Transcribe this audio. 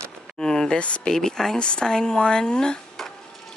This Baby Einstein one.